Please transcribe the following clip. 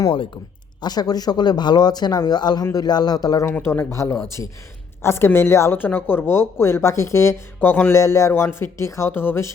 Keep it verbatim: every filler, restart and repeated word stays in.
আলাইকুম। আশা করি সকলে ভালো আছেন। আমিও আলহামদুলিল্লাহ আল্লাহ তাআলার রহমতে অনেক ভালো আছি। আজকে মেইনলি আলোচনা করব কোয়েল পাখিকে কখন layer layer one fifty খাওয়াতে হবে।